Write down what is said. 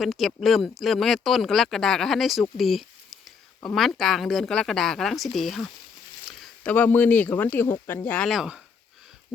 พิ่นเก็บเริ่มตั้งแต่ต้นกรกฎาก็ทันได้สุกดี ประมาณกลางเดือนกรกฎากำลังสิดีค่ะ แต่ว่ามื้อนี้ก็วันที่ 6 กันยาแล้ว